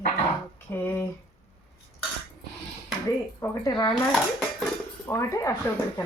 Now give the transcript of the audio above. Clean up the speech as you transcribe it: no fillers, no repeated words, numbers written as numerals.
Okay, ఇది ఒకటి రానాకి, ఒకటి అశోకుడికి.